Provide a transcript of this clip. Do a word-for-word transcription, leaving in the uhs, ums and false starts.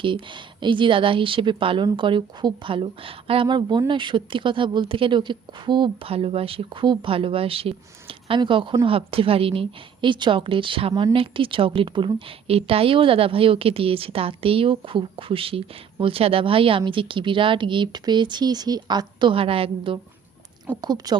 এই যে দাদা হিসেবে পালন করে, খুব ভালো। আর আমার বোন না, সত্যি কথা বলতে গেলে ওকে খুব ভালোবাসে, খুব ভালোবাসে। আমি কখনো ভাবতে পারিনি এই চকলেট, সামান্য একটি চকলেট বলুন, এটাই ও দাদাভাই ওকে দিয়েছে, তাতেই ও খুব খুশি। বলছে দাদাভাই আমি যে কী বিরাট গিফট পেয়েছি, সেই আত্মহারা একদম। ও খুব।